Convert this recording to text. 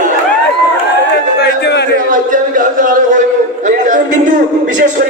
এখন কিন্তু বিশেষ করে।